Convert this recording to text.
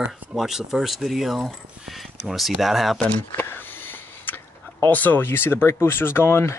Watch the first video if you want to see that happen. Also, you see the brake booster's gone.